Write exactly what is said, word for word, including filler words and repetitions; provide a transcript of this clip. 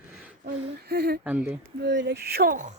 Vallahi. Ben de. Böyle şok.